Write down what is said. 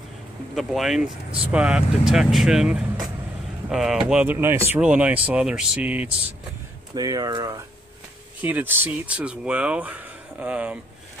The blind spot detection, leather, nice, really nice leather seats. They are heated seats as well.